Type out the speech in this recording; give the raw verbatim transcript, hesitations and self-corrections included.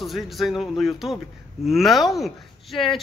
Vídeos aí no, no YouTube? Não? Gente,